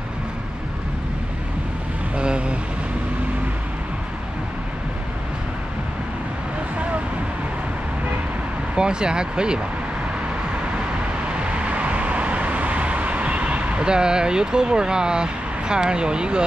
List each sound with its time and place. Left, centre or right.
2.1 s vehicle: right
8.7 s speech: right
11.4 s vehicle: right